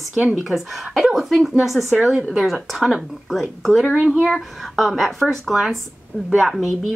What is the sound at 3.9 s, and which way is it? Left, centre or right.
Speech, right.